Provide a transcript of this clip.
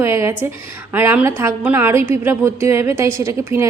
হয়ে গেছে। আর আমরা থাকবো না, আরোই পিঁপড়া ভর্তি হয়ে যাবে, তাই সেটাকে ফিনাইল।